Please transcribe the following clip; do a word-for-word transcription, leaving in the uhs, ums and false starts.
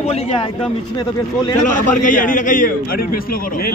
बोली गया एकदम बीच में तो फिर सौ लेना। चलो अबर कही अड़ी लगाइए, अड़ी फैसलो करो।